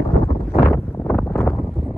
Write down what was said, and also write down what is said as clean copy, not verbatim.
(no speech)